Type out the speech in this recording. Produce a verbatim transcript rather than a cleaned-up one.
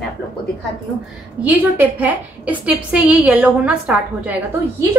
मैं आप लोग को दिखाती हूँ, ये जो टिप है इस टिप से ये येलो होना स्टार्ट हो जाएगा। तो ये जो